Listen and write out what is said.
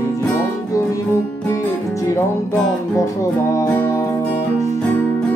জীবন তুমি মুক্তির চিরন্তন বসবাস।